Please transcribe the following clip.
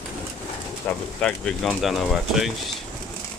Tak wygląda nowa część.